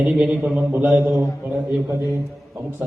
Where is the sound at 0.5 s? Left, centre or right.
Right.